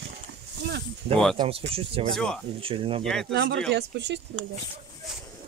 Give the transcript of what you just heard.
Вот. Давай там спущусь, тебя возьму. Или что, или наоборот? Наоборот, я спущусь, ты мне дашь.